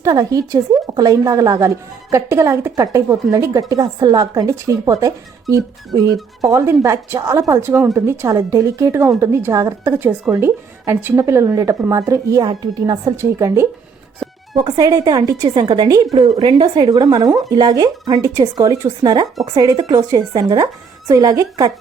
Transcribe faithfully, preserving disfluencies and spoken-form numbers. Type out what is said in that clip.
అలా హీట్ చేసి ఒక లైన్ లాగా లాగాలి. గట్టిగా లాగితే కట్ అయిపోతుందండి. గట్టిగా అస్సలు లాగకండి, చిరిగిపోతాయి. ఈ ఈ పాలిథిన్ బ్యాగ్ చాలా పలుచగా ఉంటుంది, చాలా డెలికేట్గా ఉంటుంది. జాగ్రత్తగా చేసుకోండి. అండ్ చిన్నపిల్లలు ఉండేటప్పుడు మాత్రం ఈ యాక్టివిటీని అస్సలు చేయకండి. సో ఒక సైడ్ అయితే అంటించేసాం కదండి. ఇప్పుడు రెండో సైడ్ కూడా మనము ఇలాగే అంటించేసుకోవాలి. చూస్తున్నారా, ఒక సైడ్ అయితే క్లోజ్ చేసేసాను కదా. సో ఇలాగే కట్.